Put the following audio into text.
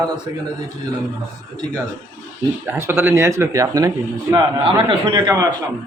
সেখানে যে ঠিক আছে। হাসপাতালে নিয়ে আসলো কি আপনি নাকি? না না, আমরা শুনিয়ে কেমন আসলাম।